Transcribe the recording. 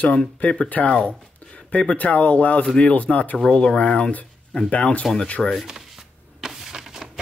Some paper towel. Paper towel allows the needles not to roll around and bounce on the tray.